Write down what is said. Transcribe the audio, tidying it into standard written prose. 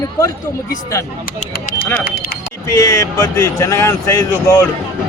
కోరుతూ ముగిస్తాను. సిపిఐ అభ్యర్థి చెన్నగాని సైజు గౌడ్.